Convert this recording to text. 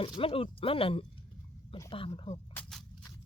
มันอุด มันอัน มันป่ามันหก